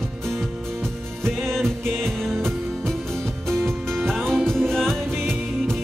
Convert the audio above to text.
Then again, how could I be?